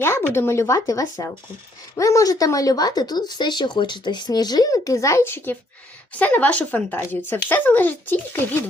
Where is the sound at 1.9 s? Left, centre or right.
Left.